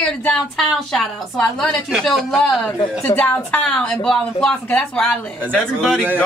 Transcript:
The downtown shout out. So I love that you show love to downtown and Ball and Flossin, because that's where I live. Everybody.